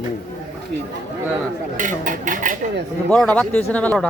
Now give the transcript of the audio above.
বড়টা বাড়তি হয়েছে না মেলাটা?